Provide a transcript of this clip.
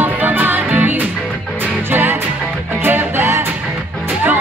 Off of my knees, Jack, I kept that.